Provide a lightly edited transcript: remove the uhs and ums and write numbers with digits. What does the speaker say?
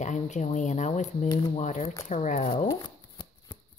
I'm Joanna with Moonwater Tarot.